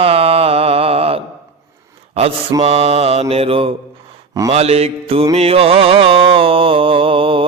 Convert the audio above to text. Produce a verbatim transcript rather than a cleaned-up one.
আসমানেরও মালিক তুমিও।